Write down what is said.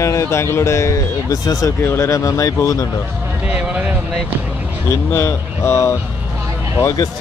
താങ്കളുടെ ബിസിനസ്സൊക്കെ വളരെ നന്നായി പോകുന്നുണ്ടോ? വളരെ നന്നായി. ഇന്ന് ഓഗസ്റ്റ്.